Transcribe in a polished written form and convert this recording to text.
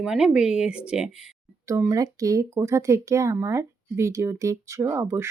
পরিমাণে বেরিয়ে এসছে। তোমরা কে কোথা থেকে আমার ভিডিও দেখছো অবশ্যই।